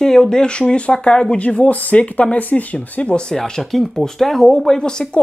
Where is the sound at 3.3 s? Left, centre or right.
Centre.